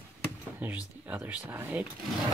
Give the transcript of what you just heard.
Here's the other side.